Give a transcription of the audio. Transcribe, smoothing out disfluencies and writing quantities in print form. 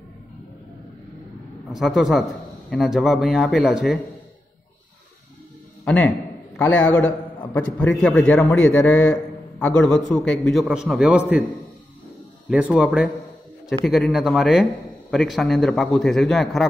સાથોસાથ એના જવાબ અહીંયા આપેલા છે. અને કાલે આગળ પછી ફરીથી આપણે જ્યારે મળીએ ત્યારે આગળ વધશું, કંઈક બીજો પ્રશ્ન વ્યવસ્થિત લેશું આપણે, જેથી કરીને તમારે પરીક્ષાની અંદર પાકું થઈ શકે. જો ખરા.